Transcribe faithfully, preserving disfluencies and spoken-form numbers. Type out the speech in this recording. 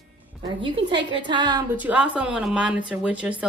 Like, you can take your time, but you also wanna monitor what you're soaking.